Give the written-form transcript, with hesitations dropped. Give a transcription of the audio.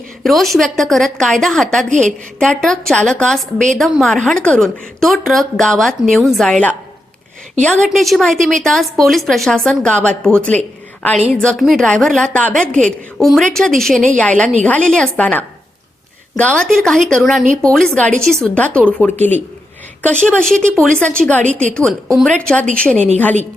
रोष व्यक्त करत कायदा हातात घेत त्या ट्रक चालकास बेदम मारहाण करून तो ट्रक गावात नेऊन जाळला. या घटनेची माहिती मिळताच पोलीस प्रशासन गावात पोहोचले आणि जखमी ड्रायव्हरला ताब्यात घेत उमरेडच्या दिशेने यायला निघालेले असताना गावातील काही तरुणांनी पोलीस गाडीची सुद्धा तोडफोड केली. कशीबशी ती पोलिसांची गाडी तेथून उमरेडच्या दिशेने निघाली.